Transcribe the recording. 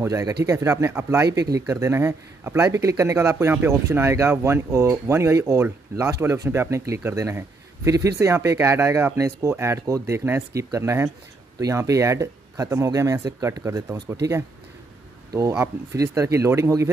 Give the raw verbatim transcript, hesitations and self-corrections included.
हो जाएगा, ठीक है। फिर आपने अप्लाई पे क्लिक कर देना है। अप्लाई पे क्लिक करने के बाद आपको यहाँ पे ऑप्शन आएगा one one U I all, last वाले ऑप्शन पे आपने क्लिक कर देना है। फिर फिर से यहाँ पे एक ऐड आएगा, आपने इसको ऐड को देखना है, स्किप करना है। तो यहाँ पे ऐड खत्म हो गया, मैं यहाँ से कट कर देता हूँ उसको, ठीक है। तो आप फिर इस तरह की लोडिंग होगी। फिर।